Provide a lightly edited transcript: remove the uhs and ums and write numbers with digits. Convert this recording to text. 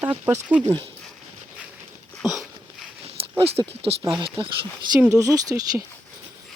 Так, паскудні. О, ось такі то справи. Так що всім до зустрічі.